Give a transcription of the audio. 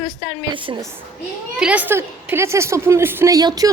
Göstermelisiniz. Pilates topunun üstüne yatıyor.